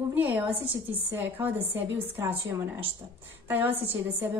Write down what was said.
Pogubnije je osjećati se kao da sebi uskraćujemo nešto. Taj osjećaj da sebe